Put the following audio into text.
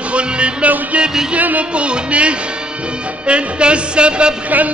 كل ناويين يلموني، انت السبب.